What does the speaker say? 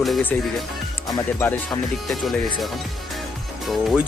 চলে গেছে এইদিকে, আমাদের বাড়ির সামনের দিকটা চলে গেছে এখন। তো ওই।